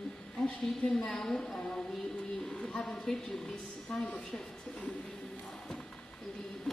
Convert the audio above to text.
Actually, till now, we haven't reached this kind of shift in the